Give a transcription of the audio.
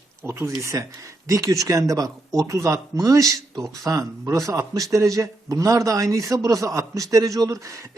30 ise dik üçgende bak 30 60 90. Burası 60 derece. Bunlar da aynıysa burası 60 derece olur.